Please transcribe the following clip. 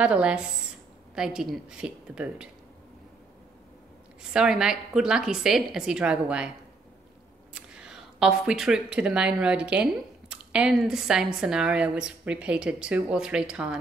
But alas, they didn't fit the boot. "Sorry, mate, good luck," he said as he drove away. Off we trooped to the main road again, and the same scenario was repeated 2 or 3 times.